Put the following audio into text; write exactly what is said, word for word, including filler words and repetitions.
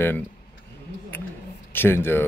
Then change the.